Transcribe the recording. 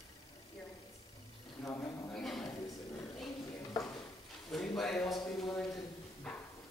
Your ideas. No, I want my idea. Thank you. Would anybody else be willing to?